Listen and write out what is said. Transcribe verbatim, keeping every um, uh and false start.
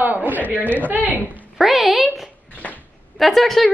This might be our new thing. Frank! That's actually